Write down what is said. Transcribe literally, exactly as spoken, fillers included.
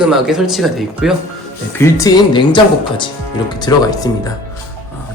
깔끔하게 설치가 되어 있고요. 네, 빌트인 냉장고까지 이렇게 들어가 있습니다. 아,